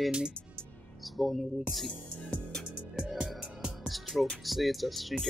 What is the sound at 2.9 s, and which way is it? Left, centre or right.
Music, centre.